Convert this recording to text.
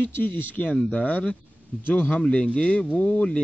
चीज़ इसके अंदर जो हम लेंगे वो।